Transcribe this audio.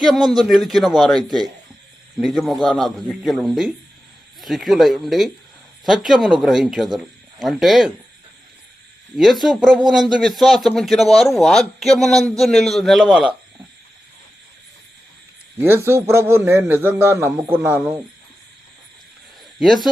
వాక్యమందు నిలిచిన వారైతే నిజముగా నాకు శిష్యులై ఉండి సత్యమును గ్రహించెదరు. అంటే యేసు ప్రభువునందు విశ్వాసముంచిన వారు వాక్యమునందు నిలవాల. యేసు ప్రభు నేను నిజంగా నమ్ముకున్నాను, యేసు.